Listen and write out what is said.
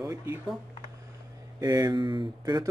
Hijo. Pero esto